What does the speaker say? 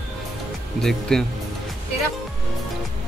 देखते हैं।